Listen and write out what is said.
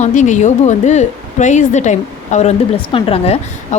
வந்து இங்கே யோபு வந்து twice the time அவர் வந்து ப்ளஸ் பண்ணுறாங்க.